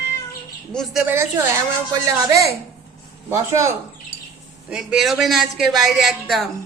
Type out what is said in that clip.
বুঝতে পেরেছো? এমন করলে হবে? বসো, তুমি বেরোবে না আজকের বাইরে একদম।